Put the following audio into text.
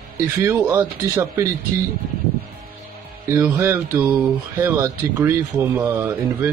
If you are disability, you have to have a degree from a university.